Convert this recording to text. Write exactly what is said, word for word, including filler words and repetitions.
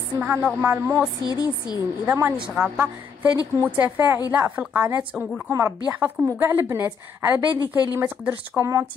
اسمها normalement سيرين سيرين إذا مانيش غلطه، ثانيك متفاعله في القناة. نقول لكم ربي يحفظكم. وكاع البنات على بالي كاين اللي ما تقدرش ت commenter.